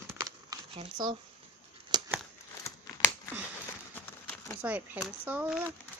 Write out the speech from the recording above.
Pencil. Also a pencil.